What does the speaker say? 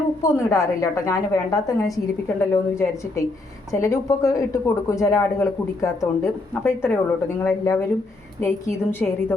ഉപ്പൊന്നും ഇടാറില്ല കേട്ടോ. ഞാൻ വേണ്ടാത്ത അങ്ങനെ ശീലിപ്പിക്കണ്ടല്ലോ എന്ന് വിചാരിച്ചിട്ടേ. ചിലർ ഉപ്പൊക്കെ ഇട്ട് കൊടുക്കും, ചില ആടുകൾ കുടിക്കാത്തതുകൊണ്ട്. അപ്പോൾ ഇത്രയേ ഉള്ളൂ കേട്ടോ. നിങ്ങളെല്ലാവരും ലൈക്ക് ചെയ്തും ഷെയർ ചെയ്തും.